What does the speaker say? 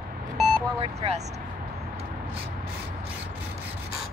Forward thrust.